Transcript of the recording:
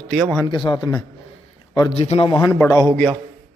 होती है वाहन के साथ में, और जितना वाहन बड़ा हो गया।